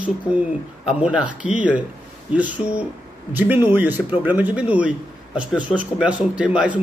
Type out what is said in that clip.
Com a monarquia, isso diminui, esse problema diminui. As pessoas começam a ter mais